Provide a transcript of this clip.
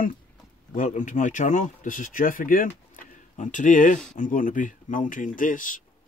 Welcome to my channel. This is Jeff again, and today I'm going to be mounting this.